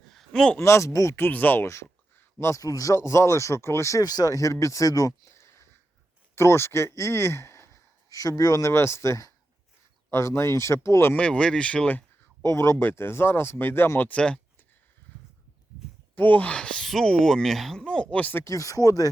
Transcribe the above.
Ну, у нас був тут залишок. У нас тут залишок лишився гербіциду трошки, і щоб його не вести аж на інше поле, ми вирішили обробити. Зараз ми йдемо це по Суомі. Ну, ось такі всходи.